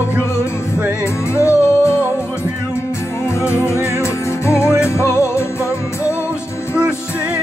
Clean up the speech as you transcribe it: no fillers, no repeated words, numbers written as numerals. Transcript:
Good thing, no, if you withhold from those who see.